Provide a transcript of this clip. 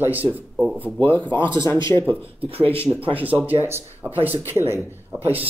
Place of work, of artisanship, of the creation of precious objects, a place of killing, a place of